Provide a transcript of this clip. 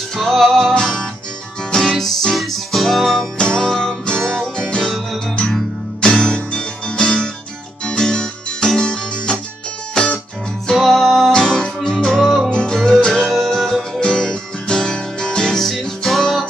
Far, this is far from over. Far from over. This is far.